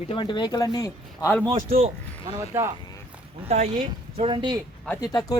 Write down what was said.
ఇటువంటి వెహికల్ అన్ని ఆల్మోస్ట్ మన వద్ద ఉంటాయి. చూడండి, అతి తక్కువ.